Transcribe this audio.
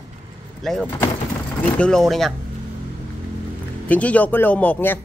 Lấy cái chữ lô đây nha. Thiện sẽ vô cái lô 1 nha.